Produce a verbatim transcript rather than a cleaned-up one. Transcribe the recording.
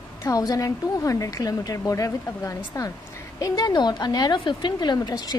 thousand two hundred kilometer border with Afghanistan. In the north, a narrow fifteen kilometer strip.